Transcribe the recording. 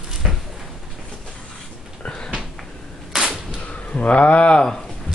Wow.